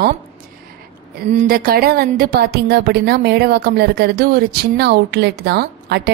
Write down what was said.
இந்த கடை வந்து பார்த்தீங்க அப்படின்னா மேடவாக்கம்ல இருக்கிறது ஒரு சின்ன அவுட்லெட் தான். அட்